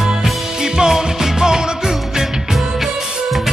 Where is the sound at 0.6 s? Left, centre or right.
Right.